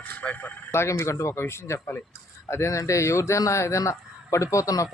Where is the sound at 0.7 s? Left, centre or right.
Left.